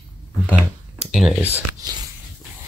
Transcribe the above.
But anyways.